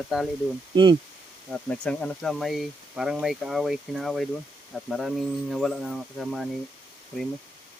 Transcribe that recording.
Tali doon. At nagsang ano sila, may parang may kaaway, kinaaway doon. At maraming nawala na mga kasama ni Primo.